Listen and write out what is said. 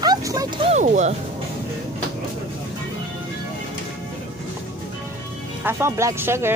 Ouch, my toe. I found black sugar.